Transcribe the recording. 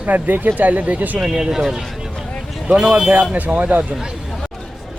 আপনার দেখে চাইলে দেখে শুনে নিয়ে যেতে পারবেন। ধন্যবাদ ভাই আপনি সময় দেওয়ার জন্য।